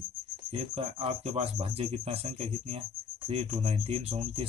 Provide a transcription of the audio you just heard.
एक का आपके पास भाज्य कितना, संख्या कितनी है 329, 329।